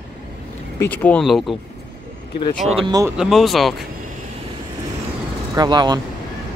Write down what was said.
Beach Ball and local. Give it a try. Oh, the Mozark. Grab that one.